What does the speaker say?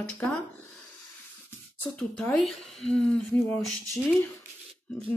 Co tutaj? W miłości.